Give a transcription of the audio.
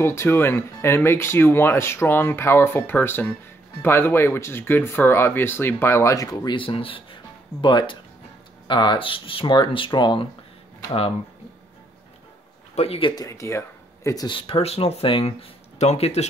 Too, and it makes you want a strong, powerful person. By the way, which is good for obviously biological reasons, but smart and strong. But you get the idea. It's a personal thing. Don't get distracted.